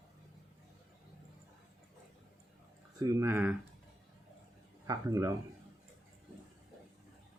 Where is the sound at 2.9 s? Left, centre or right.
Centre.